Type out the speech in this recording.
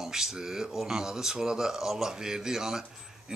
Olmamışdı, olmadı. Sonra da Allah verdi, yəni.